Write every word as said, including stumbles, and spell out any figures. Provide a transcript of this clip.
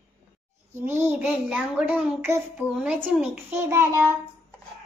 ഇനി ഇതെല്ലാം കൂടെ നമുക്ക് സ്പൂൺ വെച്ച് മിക്സ് ചെയ്താലോ?